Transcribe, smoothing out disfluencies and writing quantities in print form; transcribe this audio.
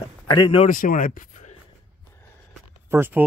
I didn't notice it when I first pulled.